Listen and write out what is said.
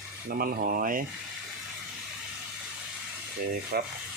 น้ำมันหอย โอเคครับ